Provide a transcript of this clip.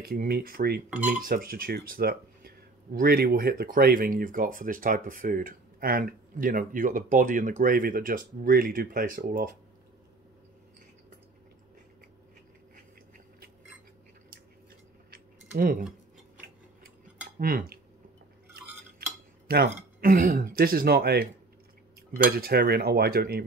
Making meat-free meat substitutes that really will hit the craving you've got for this type of food. And, you know, you've got the body and the gravy that just really do place it all off. Now, this is not a vegetarian, oh, I don't eat